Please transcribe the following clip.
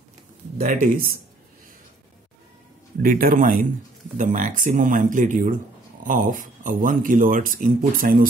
That is, determine the maximum amplitude of a 1 kilohertz input